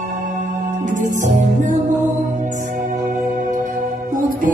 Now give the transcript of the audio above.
Gdy ciemna moc.